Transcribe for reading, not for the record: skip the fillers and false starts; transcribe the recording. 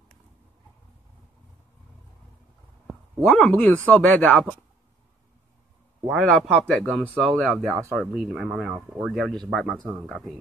Why am I bleeding so bad that I... Why did I pop that gum so loud that I started bleeding in my mouth? Or did I just bite my tongue, I think?